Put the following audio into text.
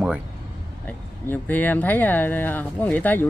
10. Nhiều khi em thấy không có nghĩ tới vụ.